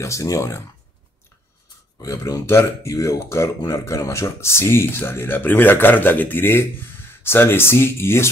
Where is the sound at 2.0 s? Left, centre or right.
Left.